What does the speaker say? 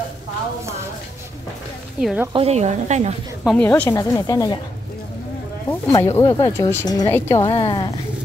Giờ nó có thể giờ cái nào mà bây giờ nó sẽ là cái này tên này vậy. Mà giờ có chỗ sử là ít cho à.